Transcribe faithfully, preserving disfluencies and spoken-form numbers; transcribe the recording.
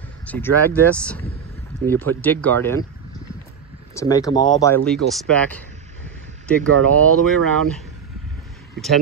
So you drag this and you put dig guard in to make them all by legal spec. Dig guard all the way around your ten.